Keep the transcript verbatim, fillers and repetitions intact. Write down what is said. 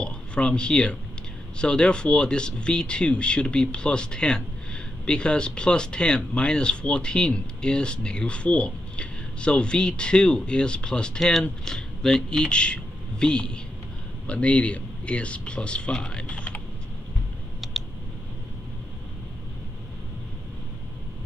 From here. So therefore, this V two should be plus ten, because plus ten minus fourteen is negative four. So V two is plus ten, then each V vanadium is plus five.